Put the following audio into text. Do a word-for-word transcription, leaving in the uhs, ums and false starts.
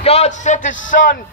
God sent his Son.